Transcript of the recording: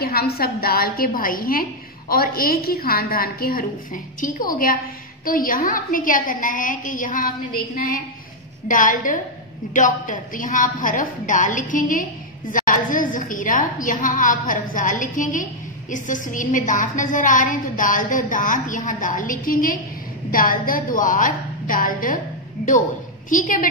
कि हम सब दाल के भाई हैं और एक ही खानदान के हरूफ हैं। ठीक हो गया। तो यहाँ आपने क्या करना है कि यहाँ आपने देखना है डाल डॉक्टर, तो यहाँ आप हरफ डाल लिखेंगे। जाल ज़ख़ीरा, यहाँ आप हरफ जाल लिखेंगे। इस तस्वीर में दांत नजर आ रहे हैं तो दाल द दांत, यहाँ दाल लिखेंगे। दाल द द्वार, डाल ड डोल। ठीक है।